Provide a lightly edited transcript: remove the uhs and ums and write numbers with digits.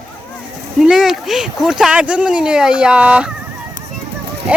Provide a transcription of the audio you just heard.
Niloya kurtardın mı Nilo'yu ya?